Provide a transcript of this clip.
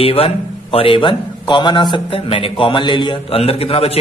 A1 और A1 common आ सकता है, मैंने कॉमन ले लिया, तो अंदर कितना बचेगा?